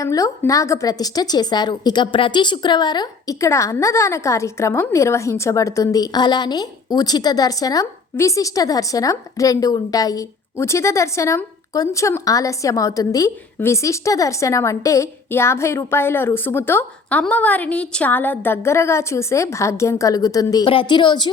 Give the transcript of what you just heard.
లో నాగప్రతిష్ఠ చేశారు. ఇక ప్రతి శుక్రవారం ఇక్కడ అన్నదాన కార్యక్రమం నిర్వహించబడుతుంది. అలానే ఉచిత దర్శనం, విశిష్ట దర్శనం రెండు ఉంటాయి. ఉచిత దర్శనం కొంచెం ఆలస్యం అవుతుంది. విశిష్ట దర్శనం అంటే 50 రూపాయల రుసుముతో అమ్మవారిని చాలా దగ్గరగా చూసే భాగ్యం కలుగుతుంది. ప్రతిరోజు.